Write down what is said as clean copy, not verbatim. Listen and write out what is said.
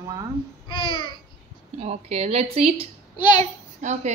Okay, let's eat. Yes. Okay.